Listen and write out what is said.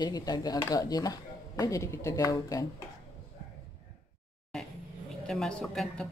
Jadi kita agak-agak je lah. Ya, jadi kita gaulkan. Kita masukkan.